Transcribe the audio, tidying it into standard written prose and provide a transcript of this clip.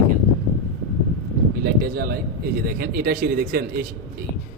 দেখেন, আমি লাইটটা জ্বালাই, এই যে দেখেন এটা সিঁড়ি দেখছেন, এই।